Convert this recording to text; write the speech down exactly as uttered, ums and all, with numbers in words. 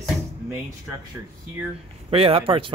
Main structure here. But yeah, that part's